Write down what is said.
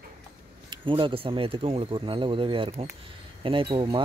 மூடாக்கு சமயத்துக்கு உங்களுக்கு ஒரு நல்ல உதவியாக இருக்கும். ஏன்னா இப்போது.